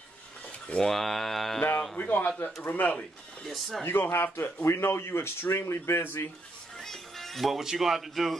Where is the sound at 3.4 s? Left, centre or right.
Centre.